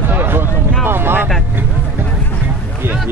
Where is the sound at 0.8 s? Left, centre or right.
Right.